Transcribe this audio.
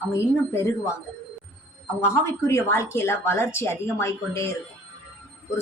அவங்க இன்னும் பெருகுவாங்க. அவங்க ஆவிக்குரிய வாழ்க்கையில வளர்ச்சி அதிகமாகிக் கொண்டே இருக்கும். ஒரு